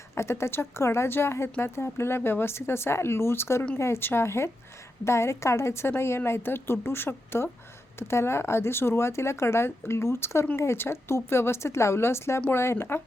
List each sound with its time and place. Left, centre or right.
0.2 s speech: left